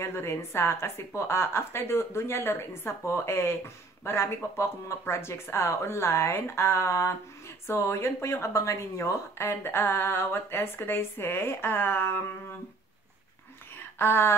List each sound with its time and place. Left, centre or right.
0.0 s a woman's voice: left
13.9 s a woman's voice: left